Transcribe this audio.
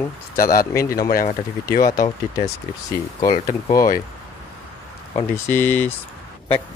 Chat admin di nomor yang ada di video atau di deskripsi. Golden Boy. Kondisi spek.